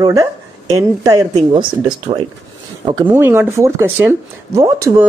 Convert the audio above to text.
Entire thing was destroyed. Okay, moving on to fourth question. What were